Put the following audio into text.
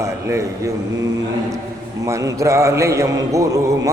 Mantralayam Guru.